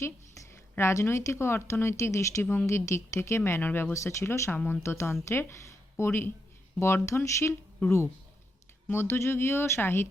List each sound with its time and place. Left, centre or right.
0.0 s a woman's voice: left
3.6 s speech: left
3.9 s speech: left
8.9 s speech: left